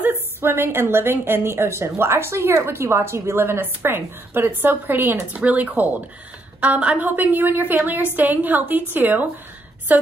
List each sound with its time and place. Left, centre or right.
0.0 s a woman's voice: right